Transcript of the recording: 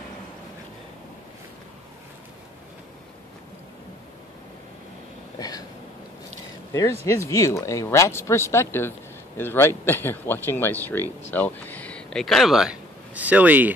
There's his view. A rat's perspective is right there watching my street. So, a kind of a silly